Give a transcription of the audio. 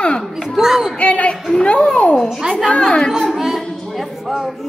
It's good. And I no, it's not.